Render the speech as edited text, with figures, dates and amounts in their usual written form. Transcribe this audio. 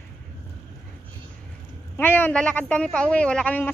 Ngayon, lalakad kami pa uwi. Wala kaming